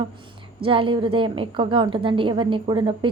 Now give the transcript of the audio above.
జాలి హృదయం ఎక్కువగా ఉంటుందండి. ఎవరిని కూడా నొప్పి.